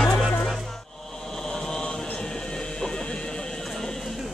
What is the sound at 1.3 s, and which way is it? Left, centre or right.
Music, centre.